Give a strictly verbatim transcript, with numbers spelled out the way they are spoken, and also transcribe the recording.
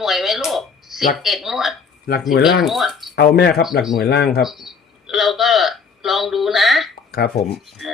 น่วยไหมลูกสิบเอ็ดงวด หลักหน่วยล่าง สิบเอ็ดงวด เอาแม่ครับ หลักหน่วยล่างครับ เราก็ลองดูนะ ครับผม